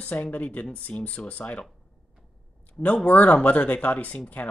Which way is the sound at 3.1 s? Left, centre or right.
Left.